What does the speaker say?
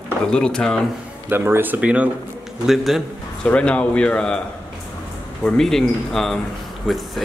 The little town that Maria Sabina lived in. So right now we're meeting with